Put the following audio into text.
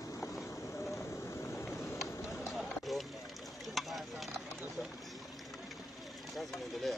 Kazi inaendelea.